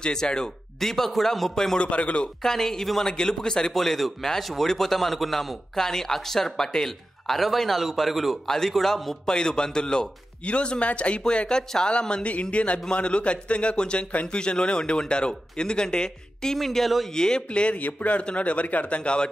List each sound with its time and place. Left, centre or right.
0.0 s a man's voice: centre
1.8 s speech: left
2.4 s a man's voice: centre
3.7 s a man's voice: centre
8.5 s a man's voice: centre
16.5 s a man's voice: centre
17.1 s speech: centre
17.7 s speech: left
18.9 s speech: left